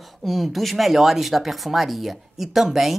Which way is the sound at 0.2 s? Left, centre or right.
Centre.